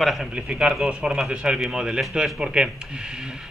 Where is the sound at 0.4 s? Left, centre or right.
Centre.